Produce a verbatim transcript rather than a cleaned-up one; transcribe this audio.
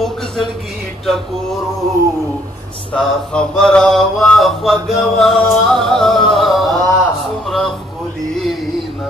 زړګي ټکورو، ستا خبره وه خوږه وه، څومره ښکلي.